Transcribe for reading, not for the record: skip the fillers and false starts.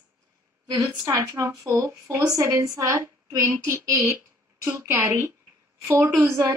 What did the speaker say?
We will start from 4. 4 sevens are 28, 2 carry. 4 twos are